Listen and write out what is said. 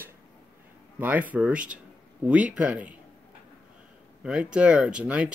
My first wheat penny. Right there. It's a